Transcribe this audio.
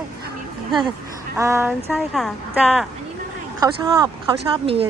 ใช่ค่ะ จะ เขาชอบมี